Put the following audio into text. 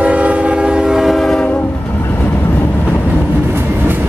(no speech)